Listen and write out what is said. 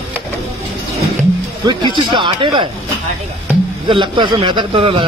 तो ये किस चीज का आटे का है? आटे का। मुझे लगता है ऐसे मैदा का तरह लगा।